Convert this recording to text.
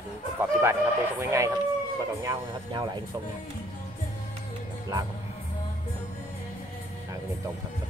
ประกอบที่บ้านนะครับเป็นทรงง่ายๆครับไม่ต้องยาวนะครับยาวหลายทรงยาก ล้าง เป็นตรงครับ